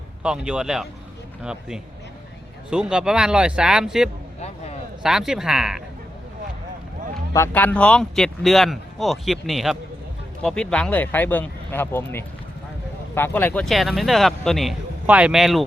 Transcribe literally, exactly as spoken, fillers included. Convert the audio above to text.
ท้องโยดแล้วนะครับนี่ สูงกับประมาณร้อยสามสิบ สามสิบห้า ประกันท้องเจ็ดเดือน โอ้ คลิปนี่ครับ บ่ผิดหวังเลยไผเบิงนะครับผมนี่ ฝากกดไลค์กดแชร์นำเด้อครับตัวนี้ควายแม่ลูก